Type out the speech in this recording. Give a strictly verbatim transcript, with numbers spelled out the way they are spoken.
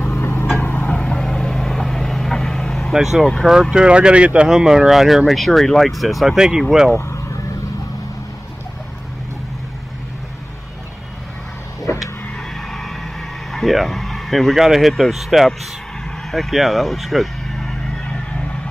Nice little curve to it. I gotta get the homeowner out here and make sure he likes this. I think he will. Yeah, I mean, we gotta hit those steps. Heck yeah, that looks good.